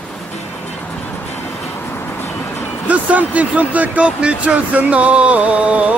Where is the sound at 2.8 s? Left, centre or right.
Right.